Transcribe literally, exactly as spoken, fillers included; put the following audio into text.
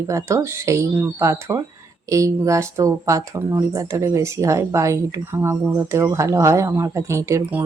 পাথর, সেই পাথর। এই গাছ তো পাথর নুড়ি পাথরে বেশি হয়, বা ইট ভাঙা গুঁড়োতেও ভালো হয়। আমার কাছে ইটের গুঁড়ো।